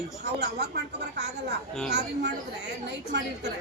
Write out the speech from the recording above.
ಅವ್ರು ಅವಾಗ ಮಾಡ್ಕೊಬರಕ್ ಆಗಲ್ಲ. ಕಾರ್ವಿಂಗ್ ಮಾಡಿದ್ರೆ ನೈಟ್ ಮಾಡಿರ್ತಾರೆ.